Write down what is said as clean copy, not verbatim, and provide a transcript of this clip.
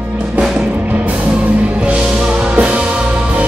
(no speech)